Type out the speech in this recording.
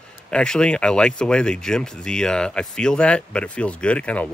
Actually, I like the way they jimped the, I feel that, but it feels good. It kind of